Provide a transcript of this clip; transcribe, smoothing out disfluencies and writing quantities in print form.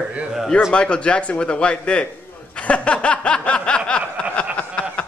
Yeah. You're Michael Jackson with a white dick.